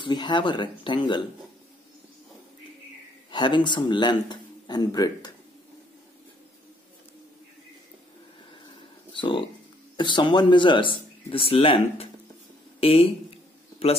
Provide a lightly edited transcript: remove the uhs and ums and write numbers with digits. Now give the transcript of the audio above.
We have a rectangle having some length and breadth. So if someone measures this length A plus